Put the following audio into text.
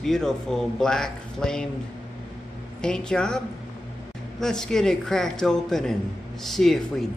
Beautiful black flamed paint job. Let's get it cracked open and see if we